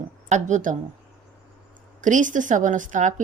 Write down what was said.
అద్భుతము. క్రీస్తు సభను.